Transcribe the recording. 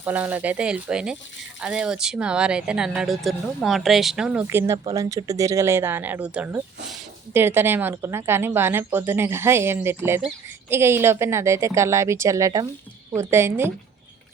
పొలంలోకి అయితే వెళ్ళిపోయినాయి. అదే వచ్చి మా వారైతే నన్ను అడుగుతుండు, మోటార్ వేసినావు నువ్వు కింద పొలం చుట్టూ తిరగలేదా అని అడుగుతుండు. తిడతానేమో అనుకున్నా కానీ బాగానే పొద్దునే కదా ఏం తిట్టలేదు. ఇక ఈ లోపే నాదైతే కల్లాపి చల్లటం పూర్తయింది.